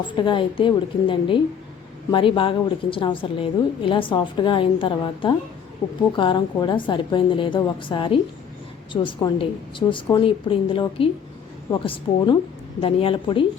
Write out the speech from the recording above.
సాఫ్ట్గా అయితే ఉడికిందండి. మరీ బాగా ఉడికించిన అవసరం లేదు. ఇలా సాఫ్ట్గా అయిన తర్వాత ఉప్పు కారం కూడా సరిపోయింది లేదో ఒకసారి చూసుకోండి. చూసుకొని ఇప్పుడు ఇందులోకి ఒక స్పూను ధనియాల పొడి.